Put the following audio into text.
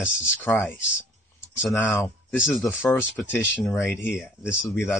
Christ. So now, this is the first petition right here. This will be the